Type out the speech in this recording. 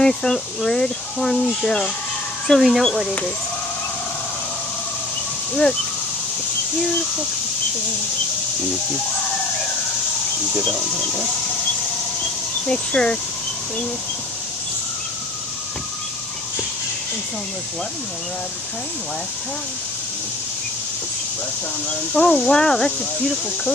We found red hornbill, so we know what it is. Look, it's beautiful picture. Mm-hmm. You get that one down there. Make sure. It's almost 11 when we ride the train last time. Last time riding. Oh wow, that's a beautiful coat.